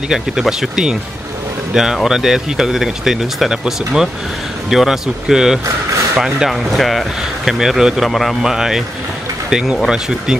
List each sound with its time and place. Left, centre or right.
0.1 s speech: centre